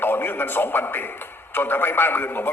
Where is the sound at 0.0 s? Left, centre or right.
Left.